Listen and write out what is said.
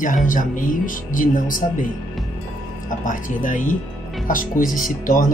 De arranjar meios de não saber. A partir daí, as coisas se tornam.